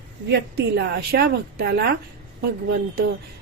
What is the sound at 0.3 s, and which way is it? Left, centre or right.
A woman's voice, right.